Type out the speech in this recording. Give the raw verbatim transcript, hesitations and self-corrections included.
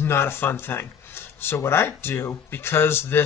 Not a fun thing. So what I do, because this